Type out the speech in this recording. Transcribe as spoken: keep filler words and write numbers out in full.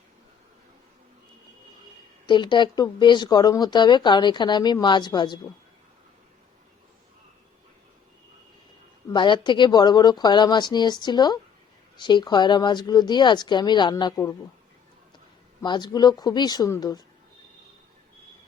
তেলটা একটু বেশ গরম হতে হবে, কারণ এখানে আমি মাছ ভাজবো। বাজার থেকে বড় বড় খয়রা মাছ নিয়ে এসেছিল, সেই খয়রা মাছগুলো দিয়ে আজকে আমি রান্না করব। মাছগুলো খুবই সুন্দর।